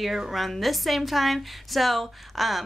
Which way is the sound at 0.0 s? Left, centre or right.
Centre.